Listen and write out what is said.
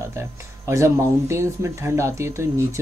जाता है। और जब माउंटेन्स में ठंड आती है तो नीचे।